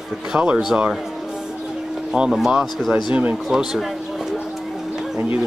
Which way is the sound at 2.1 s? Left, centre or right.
Centre.